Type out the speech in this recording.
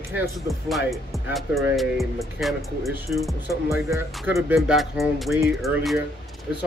Canceled the flight after a mechanical issue or something like that. Could have been back home way earlier. It's